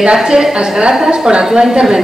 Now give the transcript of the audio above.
Darche as grazas pola túa intervención.